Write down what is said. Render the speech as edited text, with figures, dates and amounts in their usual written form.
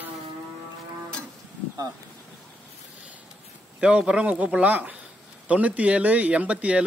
தேவைப்படுறவங்க கூப்பிடலாம். 97 87.